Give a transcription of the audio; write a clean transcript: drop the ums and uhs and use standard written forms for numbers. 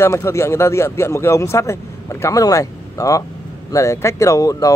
Mạch thợ điện người ta tiện một cái ống sắt này, bạn cắm vào trong này. Đó là để cách cái đầu.